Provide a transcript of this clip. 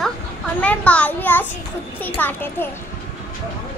और मैं बाल भी आज खुद से ही काटे थे।